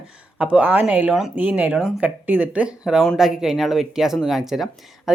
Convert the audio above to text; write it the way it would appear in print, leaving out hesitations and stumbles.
അപ്പോൾ ആ നൈലോണും ഈ നൈലോണും കട്ട് ചെയ്തിട്ട് റൗണ്ടാക്കി കഴിഞ്ഞാലുള്ള വ്യത്യാസം ഒന്ന് കാണിച്ചു തരാം. അത്.